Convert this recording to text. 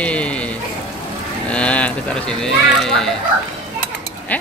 Nah, terus taruh sini.